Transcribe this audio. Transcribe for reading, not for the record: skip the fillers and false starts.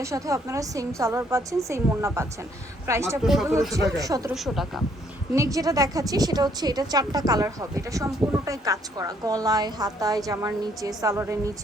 সাথে আপনারা সেম সালোয়ার পাচ্ছেন, সেম ওড়না পাচ্ছেন। প্রাইসটা পড়বে হচ্ছে 1700 টাকা। নেক্সট যেটা দেখাচ্ছি সেটা হচ্ছে এটা চারটা কালার হবে। এটা সম্পূর্ণটাই কাজ করা, গলায়, হাতায়, জামার নিচে, সালোয়ারের নিচে।